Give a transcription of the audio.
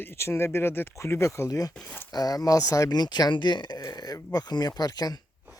İçinde bir adet kulübe kalıyor. Mal sahibinin kendi bakım yaparken.